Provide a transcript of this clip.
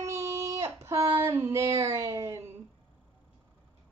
Panarin.